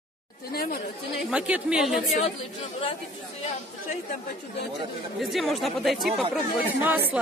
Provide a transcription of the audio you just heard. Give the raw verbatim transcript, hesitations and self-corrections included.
Макет мельницы. Везде можно подойти, попробовать масло.